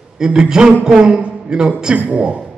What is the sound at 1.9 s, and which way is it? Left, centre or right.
Speech, right.